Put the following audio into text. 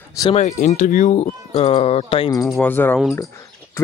So my interview time was around